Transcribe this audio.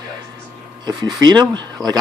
If you feed them, like